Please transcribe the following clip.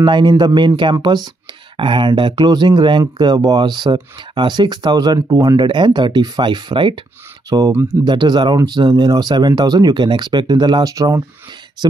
9 in the main campus, and closing rank was 6,235, right? So that is around 7,000 you can expect in the last round.